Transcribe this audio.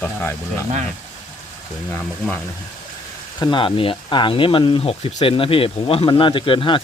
ตาข่ายบนหลังนะครับ สวยงามมากๆนะฮะ ขนาดเนี่ยอ่างนี้มัน60เซนนะพี่ ผมว่ามันน่าจะเกิน